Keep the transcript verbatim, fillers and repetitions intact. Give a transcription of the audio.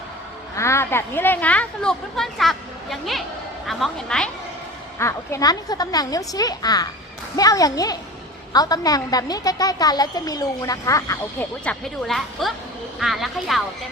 อ่าแบบนี้เลยนะสรุปเพื่อนๆจับอย่างนี้อ่ามองเห็นไหม อ่าโอเคนะนี่คือตำแหน่งนิ้วชี้อ่าไม่เอาอย่างนี้ เอาตำแหน่งแบบนี้ใกล้ๆกันแล้วจะมีรูนะคะอ่ะโอเคอุ้จับให้ดูแล้วปึ๊บอ่าแล้วเขย่าเต็ม